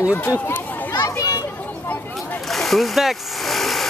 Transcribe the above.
You too. Who's next?